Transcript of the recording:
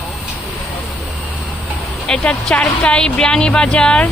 এটা চারখাই বিয়ানীবাজার।